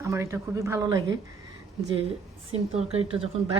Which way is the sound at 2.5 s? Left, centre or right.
Centre.